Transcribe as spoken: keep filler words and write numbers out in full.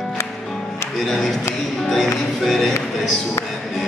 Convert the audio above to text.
Era distinta y diferente su.